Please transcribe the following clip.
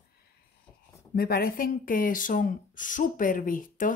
Me parecen que son súper vistosos.